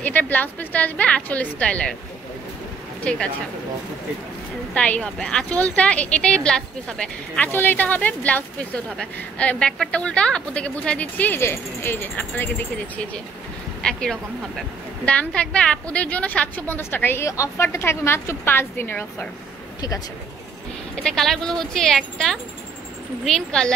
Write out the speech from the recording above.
এটা ব্লাউজ পিসটা আসবে আঁচল স্টাইলের, ঠিক আছে, তাই হবে। আঁচলটা এটাই ব্লাউজ পিস হবে, আঁচল এটা হবে, ব্লাউজ পিসও হবে। ব্যাকপার্টটা উল্টা আপনাদেরকে বুঝাই দিচ্ছি, এই যে আপনাদেরকে দেখিয়ে দিচ্ছি, এই যে একই রকম হবে। দাম থাকবে আপুদের জন্য 750 টাকা। এই অফারটা থাকবে মাত্র 5 দিনের অফার, ঠিক আছে। এটা কালারগুলো হচ্ছে একটা গ্রিন কালার।